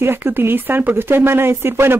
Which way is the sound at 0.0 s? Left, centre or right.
Right.